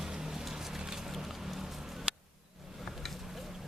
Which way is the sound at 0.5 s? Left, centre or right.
Centre.